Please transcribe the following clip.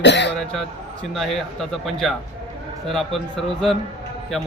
उमेदवाराच्या चिन्ह आहे हाताचा पंजा. तर आपण सर्वजण या.